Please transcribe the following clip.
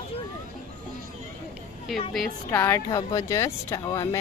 ଏବେ ଷ୍ଟାର୍ଟ ହବ ଜଷ୍ଟ, ଆଉ ଆମେ।